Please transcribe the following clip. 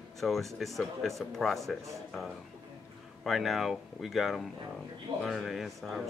So it's a process. Right now we got them learning the inside.